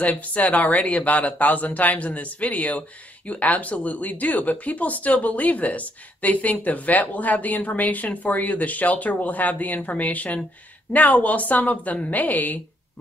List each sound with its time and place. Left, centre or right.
0.0 s speech: left